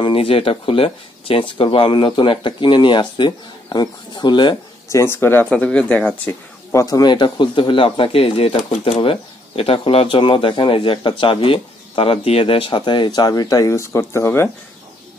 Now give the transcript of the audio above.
আমি নিজে এটা খুলে চেঞ্জ করব। আমি নতুন একটা কিনে নিয়ে আসছি, আমি খুলে চেঞ্জ করে আপনাদেরকে দেখাচ্ছি। প্রথমে এটা খুলতে হলে আপনাকে এই যে এটা খুলতে হবে। এটা খোলার জন্য দেখেন এই যে একটা চাবি তারা দিয়ে দেয় সাথে, এই চাবিটা ইউজ করতে হবে।